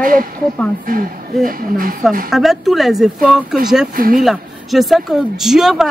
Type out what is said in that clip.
Elle est trop pensée. Et mon enfant, avec tous les efforts que j'ai fournis là, je sais que Dieu va